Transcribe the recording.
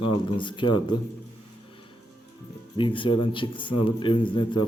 Aldığınız kağıdı bilgisayardan çıktısını alıp evinizin etrafına